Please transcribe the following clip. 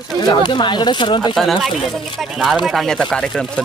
आता ना नारळ काढण्याचा कार्यक्रम.